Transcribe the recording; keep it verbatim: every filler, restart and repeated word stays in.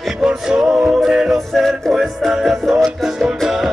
Y por sobre los cercos están las dolcas colgadas.